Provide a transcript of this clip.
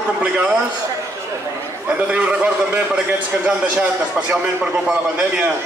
Complicades. Hem de tenir un record també per aquests que ens han deixat, especialment per culpa de la pandèmia.